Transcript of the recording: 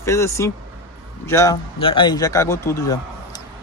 Fez assim, aí já cagou tudo já.